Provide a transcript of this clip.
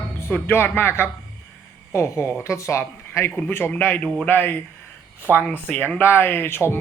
สุดยอดมากครับ โอ้โห ทดสอบให้คุณผู้ชมได้ดูได้ ฟังเสียงได้ชม